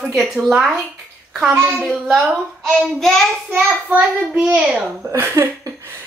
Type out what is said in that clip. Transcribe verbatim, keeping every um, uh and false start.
Forget to like, comment And- below. And that's it for the bill.